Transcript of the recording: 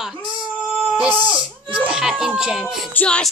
This is Pat and Jen. Josh.